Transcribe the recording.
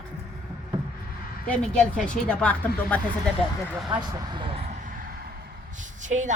Demin gelirken şeyde baktım, domatese de benzemiyor. Kaç lira kilosu? Şeyin.